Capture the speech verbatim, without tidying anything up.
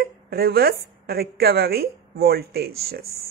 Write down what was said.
reverse recovery voltages.